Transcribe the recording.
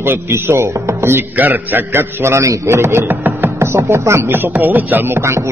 Kowe bisa nyigar jagat swaraning goro-goro. Sapa tambu sapa urus jalma kang.